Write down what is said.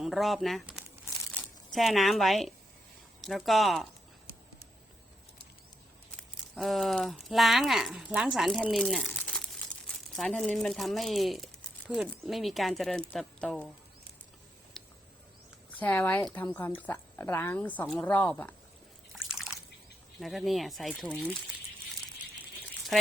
รอบนะ แช่น้ำไว้ แล้วก็ ล้างอ่ะ ล้างสารแทนนินอ่ะ สารแทนนินมันทำให้พืชไม่มีการเจริญเติบโต แช่ไว้ทำความสะล้างสองรอบอ่ะ แล้วก็เนี่ยใส่ถุง